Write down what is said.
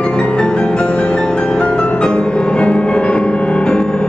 (no speech)